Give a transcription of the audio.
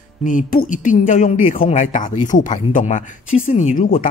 你不一定要用裂空来打的一副牌，你懂吗？其实你如果打。